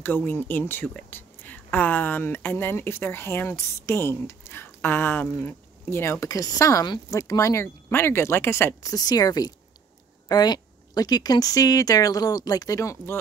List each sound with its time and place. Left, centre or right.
0.0 s speech: left
7.6 s speech: left
8.8 s a woman's voice: left
12.9 s speech: left